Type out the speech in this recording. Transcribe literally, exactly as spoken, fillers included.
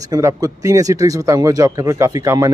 इसके अंदर आपको तीन ऐसी ट्रिक्स बताऊंगा जो आपके पर काफी काम आने।